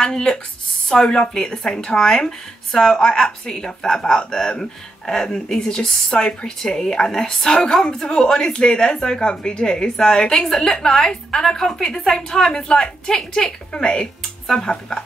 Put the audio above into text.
And looks so lovely at the same time. So I absolutely love that about them. These are just so pretty and they're so comfortable. Honestly, they're so comfy too. So things that look nice and are comfy at the same time is like tick tick for me. So I'm happy about